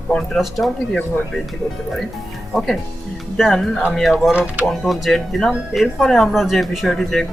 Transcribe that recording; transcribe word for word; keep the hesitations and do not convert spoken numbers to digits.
কন্ট্রাস্টটাও ঠিক এভাবে বৃদ্ধি করতে পারি। ওকে, দেন আমি আবারও কন্ট্রোল জেড দিলাম। এরপরে আমরা যে বিষয়টি দেখব।